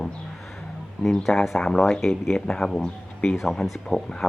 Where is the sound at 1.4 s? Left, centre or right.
Centre.